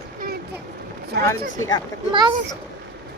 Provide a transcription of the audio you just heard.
Maalin.